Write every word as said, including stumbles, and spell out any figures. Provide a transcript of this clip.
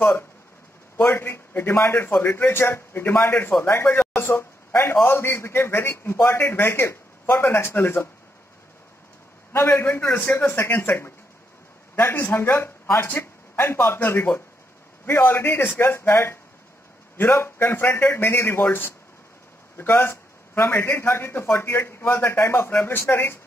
For poetry, it demanded for literature, it demanded for language also, and all these became very important vehicle for the nationalism. Now we are going to discuss the second segment, that is hunger, hardship and popular revolt. We already discussed that Europe confronted many revolts because from eighteen thirty to forty-eight it was the time of revolutionaries.